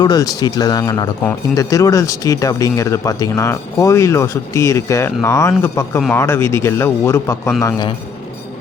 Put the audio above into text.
திருவுடல் ஸ்ட்ரீட்டில் தாங்க நடக்கும். இந்த திருவடல் ஸ்ட்ரீட் அப்படிங்கிறது பார்த்திங்கன்னா கோவிலை சுற்றி இருக்க 4 பக்கம் மாட வீதிகளில் ஒரு பக்கம் தாங்க.